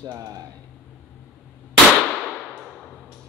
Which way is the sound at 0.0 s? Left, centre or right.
Right.